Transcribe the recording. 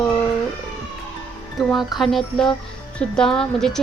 किंवा खाण्यातलं सुद्धा म्हणजे.